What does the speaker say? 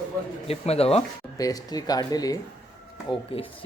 लिफ्टमध्ये जाऊ. पेस्ट्री काढलेली. ओके.